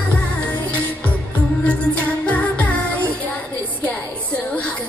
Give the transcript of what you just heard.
ตกหลุมรักจนแทบบ้าตาย Got this guy so hot.